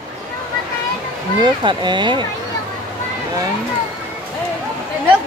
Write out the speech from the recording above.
Nước thật ấy. Đấy. Nước.